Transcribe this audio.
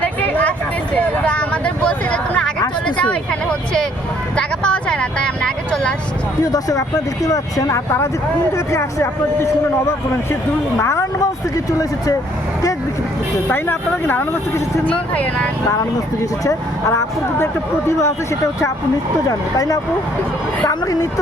আসতেছে তো আমাদের বলছে যে তোমরা আগে চলে যাও, এখানে হচ্ছে জায়গা পাওয়া যায় না, তাই আমরা আগে চলে আসছি। প্রিয় দর্শক, আপনারা দেখতে পাচ্ছেন আর তারা যে কোন জায়গা থেকে আসছে আপনারা যদি শুনেন অবাক হবেন। সে দূর নারায়ণগঞ্জ থেকে চলে এসেছে কেক বিক্রি করতে, তাই না? আপনারা কি নারায়ণগঞ্জ থেকে এসেছেন না? জি ভাইয়া, নারায়ণগঞ্জ। নারায়ণগঞ্জ থেকে এসেছে। আর আপুর কিন্তু একটা প্রতিভা আছে, সেটা হচ্ছে আপু নৃত্য জানে, তাই না আপু? তা আমরা কি নৃত্য